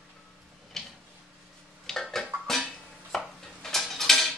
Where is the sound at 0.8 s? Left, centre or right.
Centre.